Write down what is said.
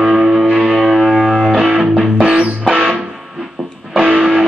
(no speech)